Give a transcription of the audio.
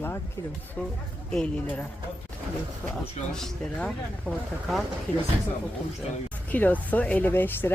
Kilosu 50 lira. Kilosu 60 lira. Portakal kilosu 30 lira. Kilosu 55 lira.